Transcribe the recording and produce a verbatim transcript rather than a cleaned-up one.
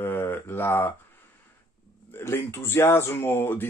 Eh, la, l'entusiasmo di